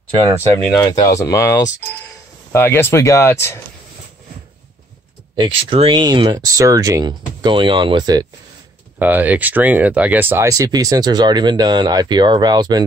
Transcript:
279,000 miles. I guess we got extreme surging going on with it. Extreme, I guess the ICP sensor's already been done. IPR valve's been